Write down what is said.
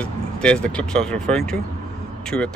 There's the clips I was referring to. Two at the